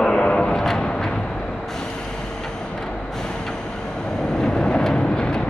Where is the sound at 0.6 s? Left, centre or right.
Centre.